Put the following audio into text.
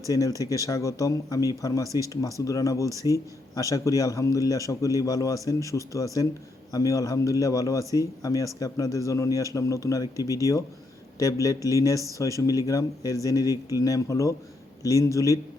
Channel থেকে স্বাগতম। আমি ফার্মাসিস্ট মাসুদ রানা বলছি। আশা করি আলহামদুলিল্লাহ সকলেই ভালো আছেন, সুস্থ আছেন। আমিও আলহামদুলিল্লাহ ভালো আছি। আমি আজকে আপনাদের জন্য নিয়ে আসলাম নতুন আরেকটি ভিডিও। ট্যাবলেট লিনেস 600 মিলিগ্রাম, এর জেনেরিক নেম হলো লিনজুলিড।